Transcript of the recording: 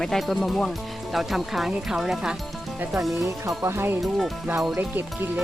ไว้ใต้ต้นมะม่วง เราทำค้างให้เขานะคะ และตอนนี้เขาก็ให้ลูกเราได้เก็บกินแล้ว